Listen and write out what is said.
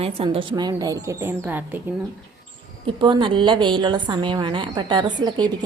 സന്തോഷമായി ഉണ്ടായിരിക്കട്ടെ എന്ന് പ്രാർത്ഥിക്കുന്നു. ഇപ്പോൾ നല്ല വെയിലുള്ള സമയമാണ്. അപ്പോൾ ടെറസിലൊക്കെ ഇരിക്കുന്ന.